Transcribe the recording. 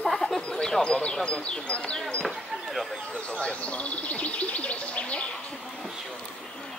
Środek.